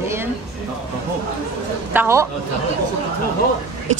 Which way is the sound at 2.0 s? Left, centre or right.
Centre.